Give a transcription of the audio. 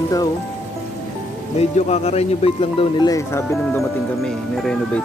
Daw. Medyo kaka-renovate lang daw nila eh. Sabi nung dumating kami, ni-renovate.